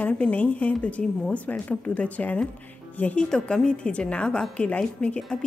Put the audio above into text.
Channel पे नहीं हैं तो जी most welcome to the channel. यही तो कमी थी जनाब आपकी लाइफ में कि अभी।